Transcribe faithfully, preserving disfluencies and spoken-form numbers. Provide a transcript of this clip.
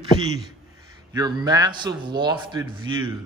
P, your massive lofted views.